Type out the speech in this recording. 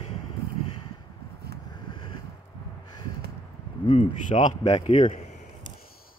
Ooh, soft back here.